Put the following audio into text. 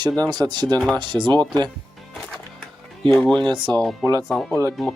717 zł. I ogólnie co, polecam Oleg.